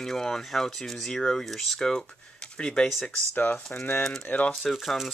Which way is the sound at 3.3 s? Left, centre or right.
Left.